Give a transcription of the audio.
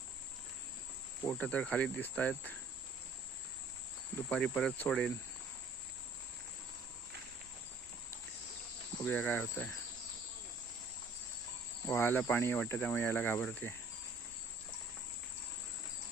पोटं तर खाली दिसत आहेत. दुपारी परत सोडेन, बघूया काय होतंय. वाहायला पाणी वाटतं, त्यामुळे यायला घाबरते.